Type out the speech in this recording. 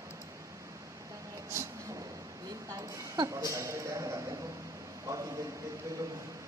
Càng ngày càng lên tay. Có cái cánh cái té là cánh không? Có cái chung.